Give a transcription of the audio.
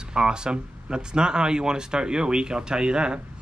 Awesome. That's not how you want to start your week, I'll tell you that.